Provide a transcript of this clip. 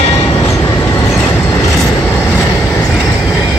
(no speech)